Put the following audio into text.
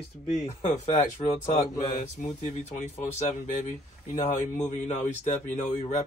To be. Facts, real talk, man. Smooth TV 24/7, baby. You know how we moving, you know how we stepping, you know how we repping.